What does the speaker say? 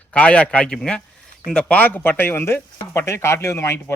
காயாக காய்க்குங்க. இந்த பாக்கு பட்டையை வந்து காட்டிலே வந்து வாங்கிட்டு.